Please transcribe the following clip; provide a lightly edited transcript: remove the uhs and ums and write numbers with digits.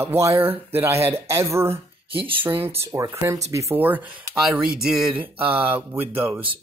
Wire that I had ever heat shrinked or crimped before, I redid with those.